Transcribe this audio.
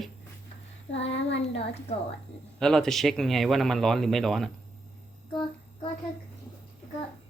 รอน้ำมันร้อนก่อน แล้วเราจะเช็คยังไงว่าน้ำมันร้อนหรือไม่ร้อนอ่ะ ก็ถ้าก็